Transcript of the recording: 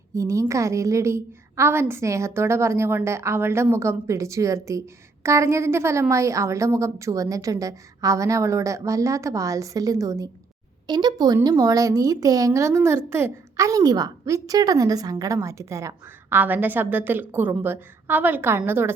ഇനിയും കരയില്ലടി, അവൻ സ്നേഹത്തോടെ പറഞ്ഞുകൊണ്ട് അവളുടെ മുഖം പിടിച്ചുയർത്തി. കരഞ്ഞതിന്റെ ഫലമായി അവളുടെ മുഖം ചുവന്നിട്ടുണ്ട്. അവൻ അവളോട് വല്ലാത്ത വാത്സല്യം തോന്നി. എന്റെ പൊന്നു മോളെ, നീ തേങ്ങലൊന്ന് നിർത്ത്, അല്ലെങ്കിൽ വാ, വിച്ചേട്ടൻ നിന്റെ സങ്കടം മാറ്റിത്തരാം. അവന്റെ ശബ്ദത്തിൽ കുറുമ്പ്. അവൾ കണ്ണു.